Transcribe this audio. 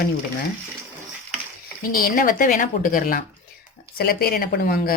பண்ணி விடுங்க. நீங்கள் என்ன வத்த வேணால் போட்டுக்கிறலாம். சில பேர் என்ன பண்ணுவாங்க,